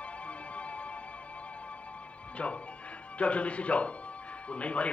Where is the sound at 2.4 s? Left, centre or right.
Left.